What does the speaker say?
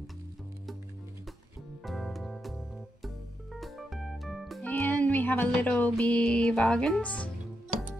And we have a little bee wagons.